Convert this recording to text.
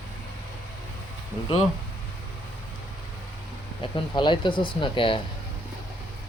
বল্টু, এখন ফালাইতেছস না কে?